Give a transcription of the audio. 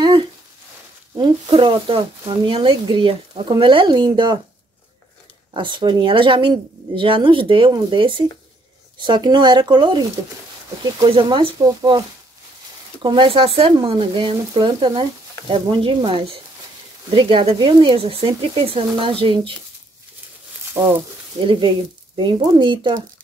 Um croto, ó, a minha alegria. Ó como ele é lindo, ó. As folhinhas. Ela já nos deu um desse, só que não era colorido. Que coisa mais fofa, ó. Começa a semana ganhando planta, né? É bom demais. Obrigada, viu, Neuza? Sempre pensando na gente. Ó, ele veio bem bonito, ó.